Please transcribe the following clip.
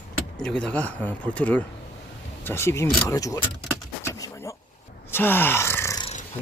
여기다가 볼트를 자, 12mm 걸어주고, 잠시만요. 자.